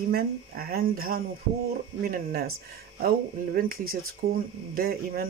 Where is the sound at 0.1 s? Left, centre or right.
Right.